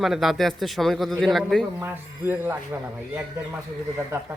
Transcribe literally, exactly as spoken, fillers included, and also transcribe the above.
মানে দাঁতে আসতে সময় কতদিন লাগবে? মাস দুয়েক লাগবে না ভাই, এক দেড় মাসের ভিতরে দাঁতটা।